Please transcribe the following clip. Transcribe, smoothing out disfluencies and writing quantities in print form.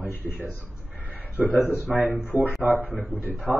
Richtig ist. So, das ist mein Vorschlag für eine gute Tat.